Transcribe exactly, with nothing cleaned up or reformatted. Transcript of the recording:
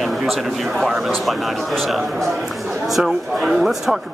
And reduce energy requirements by ninety percent. So let's talk.